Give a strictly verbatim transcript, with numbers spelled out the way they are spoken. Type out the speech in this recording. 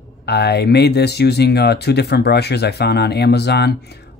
I made this using uh, two different brushes I found on Amazon.